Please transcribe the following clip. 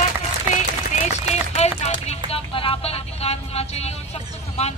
इस पे इस देश के हर नागरिक का बराबर अधिकार होना चाहिए और सबको समान।